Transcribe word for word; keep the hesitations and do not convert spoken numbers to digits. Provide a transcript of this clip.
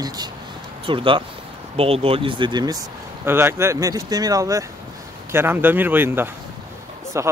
İlk turda bol gol izlediğimiz, özellikle Merih Demiral ve Kerem Demirbay'ın da saha